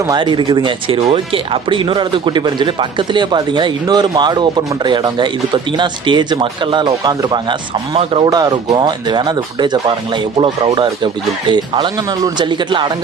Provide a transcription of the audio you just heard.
மாதிரி இருக்குதுங்க. சரி ஓகே, அப்படி இன்னொரு இடத்துக்கு கூட்டி போறேன்னு சொல்லி பக்கத்துலேயே பார்த்தீங்கன்னா இன்னொரு மாடு ஓப்பன் பண்ணுற இடங்க. இது பார்த்தீங்கன்னா ஸ்டேஜ், மக்கள்லாம் அதில் உட்காந்துருப்பாங்க. செம்ம க்ரௌடாக இருக்கும். இந்த வேணா இந்த ஃபுட்டேஜை பாருங்களேன், எவ்வளோ க்ரௌடாக இருக்குது அப்படின்னு சொல்லிட்டு. அலங்காநல்லூர் ஜல்லிக்கட்டில்.